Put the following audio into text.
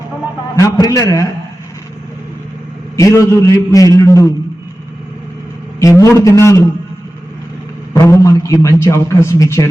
నా ప్రియులారా, ఈరోజు, రేపు, ఎల్లుండు ఈ 3 దినాలు ప్రభు మనకి మంచి అవకాశం ఇచ్చాడు.